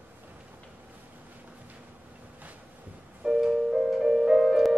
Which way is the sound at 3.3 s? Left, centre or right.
Centre.